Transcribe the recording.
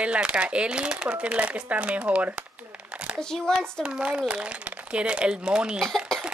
La Kaeli porque es la que está mejor. Because she wants the money. Quiere el money.